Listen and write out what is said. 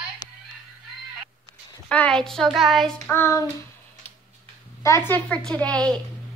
Alright, so guys, that's it for today.